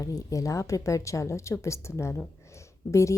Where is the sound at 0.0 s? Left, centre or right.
Left.